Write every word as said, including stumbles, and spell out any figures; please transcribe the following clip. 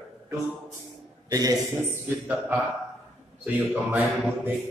Two relations with the R. So you combine both the.